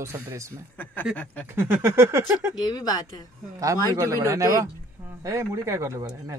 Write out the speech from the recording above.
दोसर ड्रेस में। ये भी बात है। Point to का मुड़ी करले बड़ा है बा? ए मुड़ी का करले बड़ा है?